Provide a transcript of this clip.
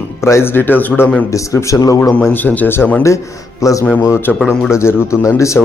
Price details కూడా మేము డిస్క్రిప్షన్లో కూడా మెన్షన్ చేశామండి. ప్లస్ మేము చెప్పడం కూడా జరుగుతుందండి.